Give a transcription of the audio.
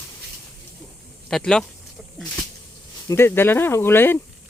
Tatlo? Hindi, dala na. Gulayan.